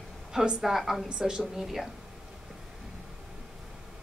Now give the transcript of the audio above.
Post that on social media.